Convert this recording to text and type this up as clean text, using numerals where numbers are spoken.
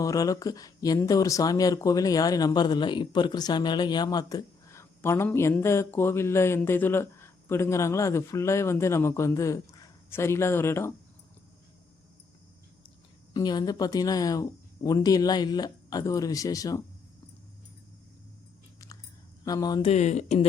ஓரளவுக்கு எந்த ஒரு சாமியார் கோவிலும் யாரையும் நம்புறதில்ல. இப்போ இருக்கிற சாமியாரெல்லாம் ஏமாத்து பணம் எந்த கோவிலில் எந்த இதில் பிடுங்குறாங்களோ அது ஃபுல்லாகவே வந்து நமக்கு வந்து சரியில்லாத ஒரு இடம். இங்கே வந்து பார்த்திங்கன்னா உண்டியெல்லாம் இல்லை, அது ஒரு விசேஷம். நம்ம வந்து இந்த.